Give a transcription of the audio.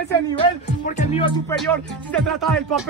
Ese nivel, porque el mío es superior si se trata del papel.